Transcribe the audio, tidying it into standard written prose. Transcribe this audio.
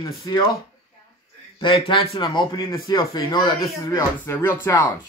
The seal. Pay attention, I'm opening the seal so you know that this is real. This is a real challenge.